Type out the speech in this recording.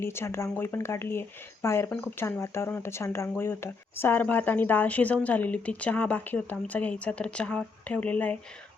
छान रांगोळी पण काढली आहे. बाहेर पण खूप छान वातावरण होतं, छान रांगोळी होतं. सार भात आणि डाळ शिजवून झालेली होती. चहा बाकी होता आमचा घ्यायचा, तर चहा ठेवलेला आहे.